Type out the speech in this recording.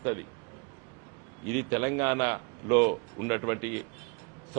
ఇది తెలంగాణలో ఉన్నటువంటి.